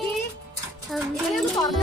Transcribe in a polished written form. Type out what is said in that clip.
അമ്പിളി.